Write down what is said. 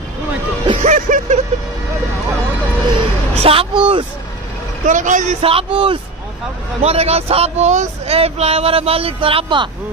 সাপুস তোরে কইছি, সাপুস মনে কর সাপুস, এই ফ্লাইওভারের মালিক তোর আব্বা।